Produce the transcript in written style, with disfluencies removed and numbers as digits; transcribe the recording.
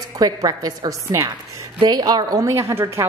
Quick breakfast or snack. They are only 100 calories.